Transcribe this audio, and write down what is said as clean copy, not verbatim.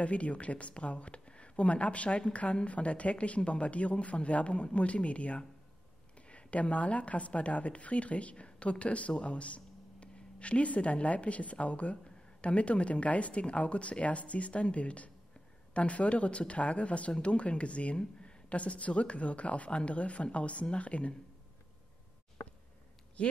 Videoclips braucht, wo man abschalten kann von der täglichen Bombardierung von Werbung und Multimedia. Der Maler Caspar David Friedrich drückte es so aus: Schließe dein leibliches Auge, damit du mit dem geistigen Auge zuerst siehst dein Bild. Dann fördere zutage, was du im Dunkeln gesehen, dass es zurückwirke auf andere von außen nach innen.